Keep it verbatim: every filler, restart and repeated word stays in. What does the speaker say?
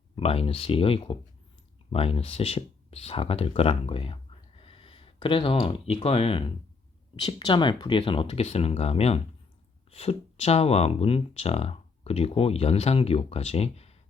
마이너스 이의 곱 마이너스 십사가 될 거라는 거예요. 그래서 이걸 십자 말풀이에서는 어떻게 쓰는가 하면 숫자와 문자 그리고 연산기호까지.